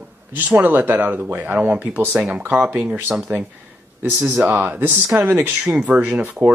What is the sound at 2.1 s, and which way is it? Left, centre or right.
Speech, centre.